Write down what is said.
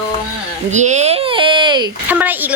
เย้ทำอะไรอีก